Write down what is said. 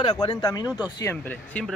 Hora 40 minutos siempre, siempre.